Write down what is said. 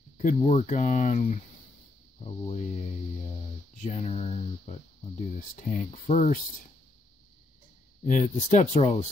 Could work on probably a Jenner, but I'll do this tank first. The steps are all the